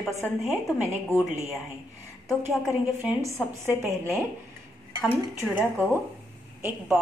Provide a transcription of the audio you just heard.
पसंद है तो मैंने गुड़ लिया है। तो क्या करेंगे फ्रेंड्स, सबसे पहले हम चूड़ा को एक।